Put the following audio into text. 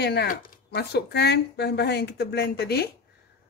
Nak masukkan bahan-bahan yang kita blend tadi.